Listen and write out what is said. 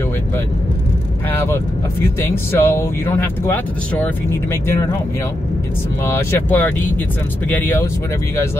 Do it, but have a few things so you don't have to go out to the store if you need to make dinner at home. You know, get some Chef Boyardee, get some SpaghettiOs, whatever you guys